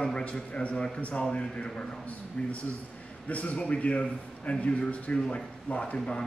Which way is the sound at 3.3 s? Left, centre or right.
Left.